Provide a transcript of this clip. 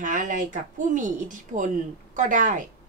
หาอะไรกับผู้มีอิทธิพลก็ได้